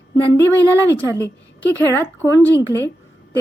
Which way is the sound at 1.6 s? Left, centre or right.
Centre.